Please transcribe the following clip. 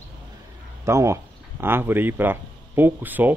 Então, ó, árvore aí para pouco sol.